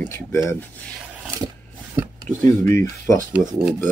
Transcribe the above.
Too bad. Just needs to be fussed with a little bit.